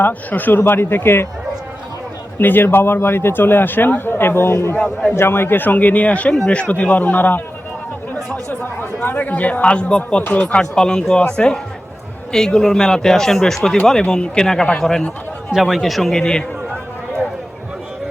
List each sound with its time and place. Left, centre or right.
0.0 s speech: left
0.6 s a man's voice: left
2.4 s a man's voice: left
8.4 s a man's voice: left; by 15.0 s centre
15.5 s speech: centre